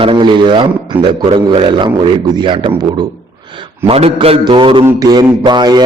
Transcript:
மரங்களிலெல்லாம் அந்த குரங்குகள் எல்லாம் ஒரே குதியாட்டம் போடும். மடுக்கள் தோறும் தேன் பாய.